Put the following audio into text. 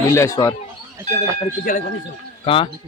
બિલેશ્વર. કાં?